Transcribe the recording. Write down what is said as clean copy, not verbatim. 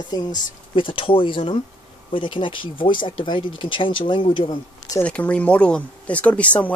Things with the toys on them, where they can actually voice activated, you can change the language of them, so they can remodel them. There's got to be some way.